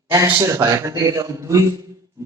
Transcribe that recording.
1 সের হয়। এখান থেকে যেমন 2।